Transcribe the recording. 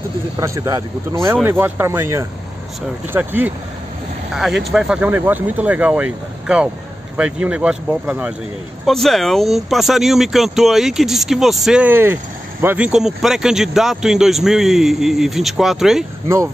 Para a cidade, Guto, não é um negócio para amanhã. Certo. Isso aqui, a gente vai fazer um negócio muito legal ainda. Calma, que vai vir um negócio bom para nós aí. Ô Zé, um passarinho me cantou aí que disse que você vai vir como pré-candidato em 2024 aí?